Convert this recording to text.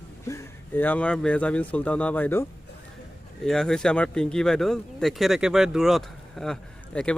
এয়া আমাৰ মেহজাবিন চুলতানা বাইদেউ, এয়া হৈছে আমাৰ পিংকী বাইদেউ, তেখেত একেবাৰে দূৰত, একেবাৰে।